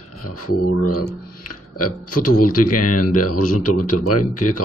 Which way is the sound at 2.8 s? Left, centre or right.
Left.